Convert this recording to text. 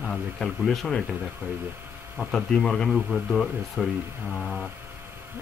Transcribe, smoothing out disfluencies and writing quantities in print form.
যে ক্যালকুলেশন, এটাই দেখো, এই যে অর্থাৎ ডি মর্গানের উপপাদ্য, সরি।